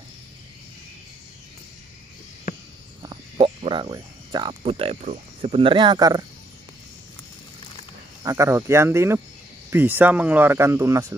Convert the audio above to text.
Apok ora kowe, cabut ae, Bro. Sebenarnya akar Hokianti ini bisa mengeluarkan tunas.